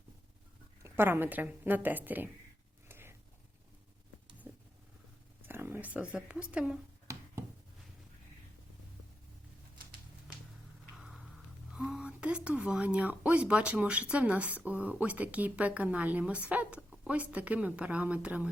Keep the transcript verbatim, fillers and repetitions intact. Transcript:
Параметри на тестері. Зараз ми все запустимо. О, тестування. Ось бачимо, що це в нас ось такий P-канальний MOSFET, ось такими параметрами.